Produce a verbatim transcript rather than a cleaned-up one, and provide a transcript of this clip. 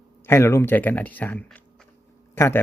ให้เราร่วมใจกันอธิษฐาน ข้าแต่